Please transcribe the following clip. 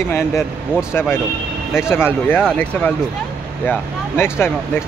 And that what step I do. Next time I'll do. Yeah, next time I'll do. Yeah, next time. Next.